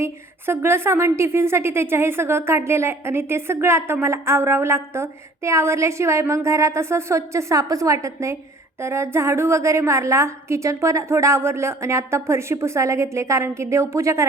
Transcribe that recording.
सगळं सामान टिफिनसाठी त्याच्या हे सगळं काढलेलं आहे आणि ते सगळं आता मला आवरावं लागतं. ते आवरल्याशिवाय मग घरात असं स्वच्छ साफच वाटत नाही. तर झाडू वगैरे मारला, किचन पण थोडं आवरलं आणि आत्ता फरशी पुसायला घेतले, कारण की देवपूजा करायची.